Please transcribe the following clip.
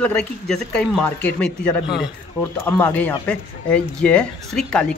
लग रहा है कि जैसे कहीं मार्केट में इतनी ज़्यादा भीड़ है। और तो हम आ गए यहाँ पे, ये श्री काली।